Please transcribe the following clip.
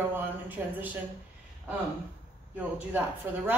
1 in transition. You'll do that for the rest.